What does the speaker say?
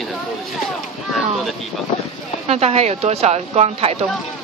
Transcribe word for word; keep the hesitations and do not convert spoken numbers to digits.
很多的学校，很多的地方这样。那大概有多少？光台东？